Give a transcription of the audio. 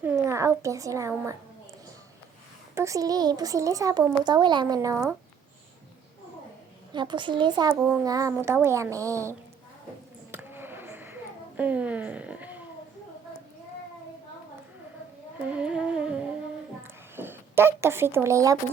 ငါအောက်ပြန်ဆင်းလိုက်အောင်မပူစီလေးပူစီလေးစားဖို့မုန့်သွားဝယ်လိုက်မယ်နော်ငါပူစီလေးစားဖို့ငါမုန့်သွားဝယ်ရမယ်อืมတက်ကဖီကိုလည်းရောက်ပြီ။